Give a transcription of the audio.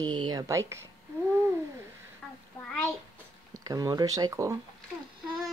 A bike. Ooh, a bike. Like a motorcycle. Mm-hmm.